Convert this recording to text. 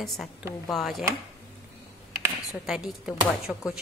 Satu bar je. So tadi kita buat choco.